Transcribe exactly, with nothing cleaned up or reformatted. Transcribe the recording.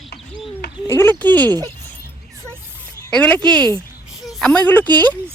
এগুলো কি? এগুলো কি আম্মু? এগুলো কি?